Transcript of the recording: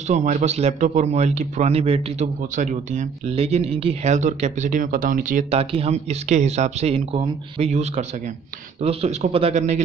दोस्तों हमारे पास लैपटॉप और मोबाइल की पुरानी बैटरी तो बहुत सारी होती हैं, लेकिन इनकी हेल्थ और कैपेसिटी में पता होनी चाहिए ताकि हम इसके हिसाब से इनको हम भी यूज़ कर सकें। तो दोस्तों इसको पता करने के